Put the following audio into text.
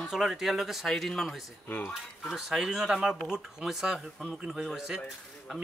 অঞ্চলত এতিয়ালৈকে 4 দিনমান হৈছে, কিন্তু 4 দিনত আমাৰ বহুত সমস্যাৰ সন্মুখীন হৈ হৈছে। আমি।